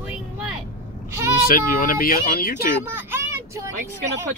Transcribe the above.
Doing what? You said you want to be on YouTube. Mike's gonna put.